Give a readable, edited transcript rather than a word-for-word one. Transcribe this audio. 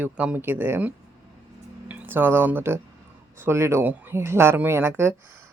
காமிக்குது. ஸோ அதை வந்துட்டு சொல்லிவிடுவோம் எல்லாருமே. எனக்கு.